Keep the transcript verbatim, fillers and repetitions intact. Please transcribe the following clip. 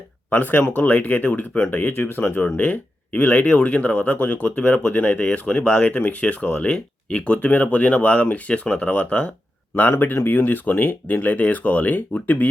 పనసకాయ ముక్కలు లైట్గా అయితే ఉడికిపోయి ఉంటాయి, చూపిస్తున్నాను చూడండి. ఇవి లైట్గా ఉడికిన తర్వాత కొంచెం కొత్తిమీర పుదీనా అయితే వేసుకొని బాగా అయితే మిక్స్ చేసుకోవాలి. ఈ కొత్తిమీర పుదీనా బాగా మిక్స్ చేసుకున్న తర్వాత నానబెట్టిన బియ్యం తీసుకొని దీంట్లో అయితే వేసుకోవాలి. ఉట్టి బియ్యం.